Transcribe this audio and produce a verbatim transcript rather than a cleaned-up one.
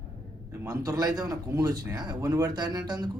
మంత్రులు అయితే ఏమన్నా కొమ్ములు వచ్చినాయా? ఎవరిని పడతాయని అంటే అందుకు.